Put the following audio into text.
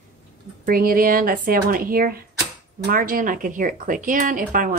Bring it in. Let's say I want it here. Margin, I could hear it click in. If I want